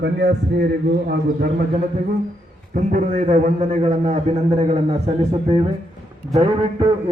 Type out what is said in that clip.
ಕನ್ಯಾಸ್ತ್ರೀಯರಿಗೂ ಹಾಗೂ ಧರ್ಮ ಜನತೆಗೂ ತುಂಬು ಹೃದಯದ ವಂದನೆಗಳನ್ನು, ಅಭಿನಂದನೆಗಳನ್ನು ಸಲ್ಲಿಸುತ್ತೇವೆ. ದಯವಿಟ್ಟು.